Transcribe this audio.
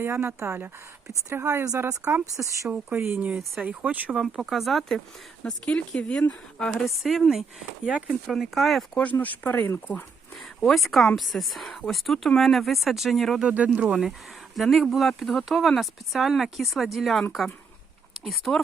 Я Наталя. Підстригаю зараз кампсис, що укорінюється, і хочу вам показати, наскільки він агресивний, як він проникає в кожну шпаринку. Ось кампсис. Ось тут у мене висаджені рододендрони. Для них була підготована спеціальна кисла ділянка із торфу.